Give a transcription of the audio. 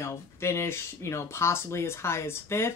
Finish, possibly as high as 5th.